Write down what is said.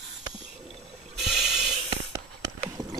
(no speech)